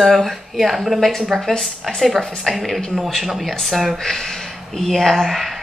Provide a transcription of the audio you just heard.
So yeah, I'm gonna make some breakfast. I say breakfast, I haven't even given the washing up yet, so yeah.